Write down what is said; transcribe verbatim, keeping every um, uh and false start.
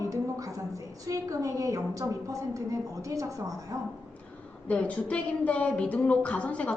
미등록 가산세 수익금액의 영 점 이 퍼센트는 어디에 작성하나요? 네, 주택임대 미등록 가산세가